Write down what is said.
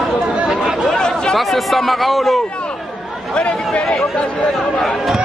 Ça, c'est Samaraolo.